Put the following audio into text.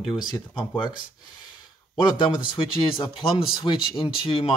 Do is see if the pump works. What I've done with the switch is I've plumbed the switch into my